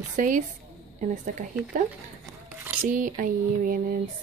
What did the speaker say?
6 en esta cajita. Y ahí vienen.